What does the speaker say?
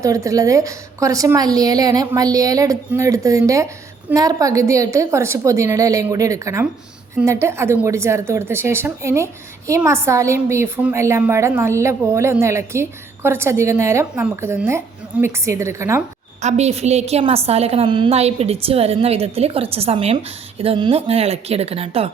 കൊടുത്തിട്ടുള്ളത് കുറച്ച് മല്ലിയിലയാണ്. മല്ലിയില എടുത്തതിന്റെ നേർ പകുതിയായിട്ട് കുറച്ച് പുതിനയുടെ ഇലയും കൂടി എടുക്കണം. എന്നിട്ട് അതും കൂടി ചേർത്ത് കൊടുത്ത ശേഷം ഇനി ഈ മസാലയും ബീഫും എല്ലാം പാടെ നല്ല പോലെ ഒന്ന് ഇളക്കി കുറച്ചധികം നേരം നമുക്കിതൊന്ന് മിക്സ് ചെയ്തെടുക്കണം. ആ ബീഫിലേക്ക് ആ മസാലയൊക്കെ നന്നായി പിടിച്ച് വരുന്ന വിധത്തിൽ കുറച്ച് സമയം ഇതൊന്ന് ഇങ്ങനെ ഇളക്കിയെടുക്കണം കേട്ടോ.